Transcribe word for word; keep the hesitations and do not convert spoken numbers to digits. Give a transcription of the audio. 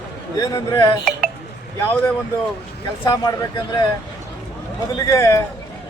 ಏನಂದರೆ, ಯಾವುದೇ ಒಂದು ಕೆಲಸ ಮಾಡಬೇಕಂದ್ರೆ ಮೊದಲಿಗೆ.